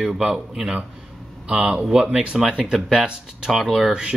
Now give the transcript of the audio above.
About, you know, what makes them, I think, the best toddler shoe.